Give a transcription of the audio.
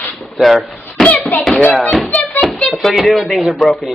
There. Stupid, Yeah. stupid, stupid, stupid. That's what you do when things are broken.